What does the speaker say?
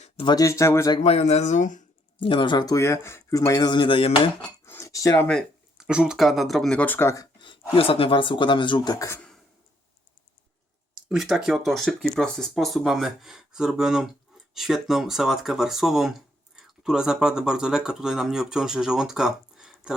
20 łyżek majonezu. Nie no, żartuję, już majonezu nie dajemy. Ścieramy żółtka na drobnych oczkach i ostatnią warstwę układamy z żółtek. I w taki oto szybki, prosty sposób mamy zrobioną świetną sałatkę warstwową, która jest naprawdę bardzo lekka, tutaj nam nie obciąży żołądka. Teraz